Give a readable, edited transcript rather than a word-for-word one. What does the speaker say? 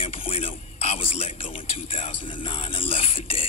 Standpoint of I was let go in 2009 and left for dead.